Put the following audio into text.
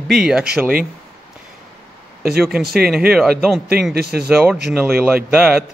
B actually. As you can see in here, I don't think this is originally like that.